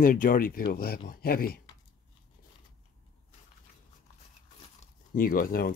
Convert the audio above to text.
The majority of people are happy. You guys know I'm